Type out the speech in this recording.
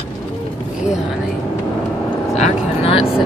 Yeah, honey. I cannot sit.